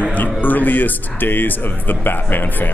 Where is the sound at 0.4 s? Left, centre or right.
Left.